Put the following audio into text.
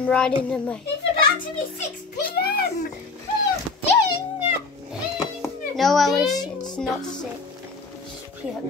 Right into my. It's about to be 6 p.m. Ding! Ding! No, Alice, it's not 6 p.m.